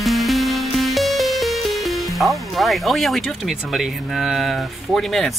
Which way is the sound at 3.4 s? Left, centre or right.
Centre.